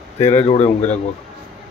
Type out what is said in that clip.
13 जोड़े होंगे लगभग।